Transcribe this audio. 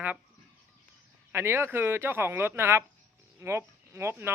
ครับ อันนี้ก็คือเจ้าของรถนะครับ งบ